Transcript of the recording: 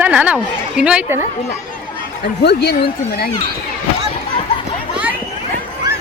ನಾವು ಇನ್ನೂ ಐತನ? ಇಲ್ಲ, ಅಲ್ಲಿ ಹೋಗಿ ಏನು ಉಂತಿ ಮನ್ಯಾಗ.